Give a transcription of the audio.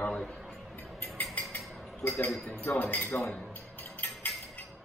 Garlic with everything going in, going in.